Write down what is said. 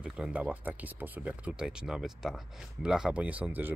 Wyglądała w taki sposób jak tutaj, czy nawet ta blacha, bo nie sądzę, żeby